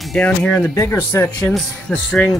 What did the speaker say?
Down here in the bigger sections, the string